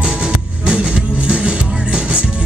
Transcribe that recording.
With a broken heart and a ticket.